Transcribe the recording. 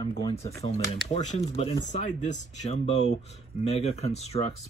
I'm going to film it in portions, but inside this jumbo Mega Construx